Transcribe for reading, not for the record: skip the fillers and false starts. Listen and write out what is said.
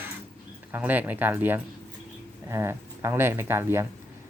ครั้งแรกในการเลี้ยง ครั้งแรกในการเลี้ยง